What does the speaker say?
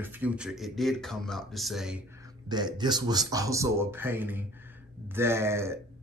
The future, it did come out to say that this was also a painting that